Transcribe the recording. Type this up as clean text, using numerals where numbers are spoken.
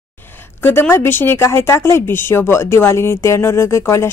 Kwdwkma bisini kahai taklai bisio bo Diwali ni terno rwgwi Kailash.